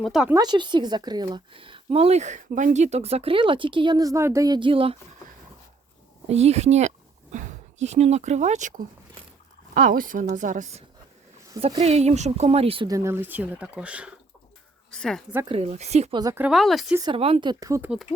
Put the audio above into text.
Так, наче всіх закрила. Малих бандиток закрила, тільки я не знаю, де я діла їхню накривачку. А, ось вона зараз. Закрию їм, щоб комарі сюди не летіли також. Все, закрила. Всіх позакривала, всі серванти тьфу-тьфу-тьфу.